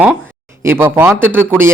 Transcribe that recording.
இப்போ பார்த்துட்டு இருக்கக்கூடிய.